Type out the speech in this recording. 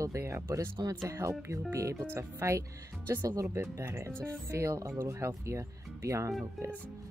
There, but it's going to help you be able to fight just a little bit better and to feel a little healthier beyond lupus.